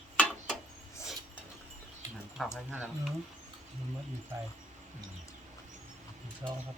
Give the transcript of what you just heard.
หนังข้าวให้แล้ว มันหมดไป ช่องครับ